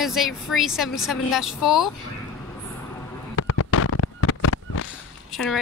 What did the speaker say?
Is a 377-4. Generate.